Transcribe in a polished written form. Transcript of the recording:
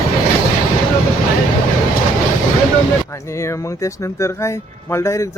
आणि मग त्याच्यानंतर काय, मला डायरेक्ट.